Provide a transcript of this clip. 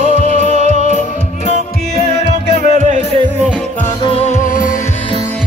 No quiero que me dejes nunca, no.